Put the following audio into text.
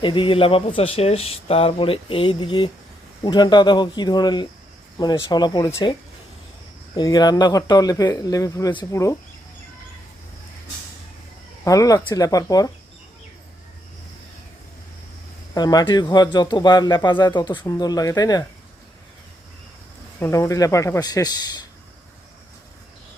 এদিকে লেপা পোছা শেষ, তারপরে এইদিকে উঠানটাও দেখো কি ধরনের মানে শ্যাওলা পড়েছে। এদিকে রান্নাঘরটাও লেপে লেপে ফুলেছে পুরো, ভালো লাগছে লেপার পর। আর মাটির ঘর যতবার লেপা যায় তত সুন্দর লাগে, তাই না? মোটামুটি লেপা টেপা শেষ।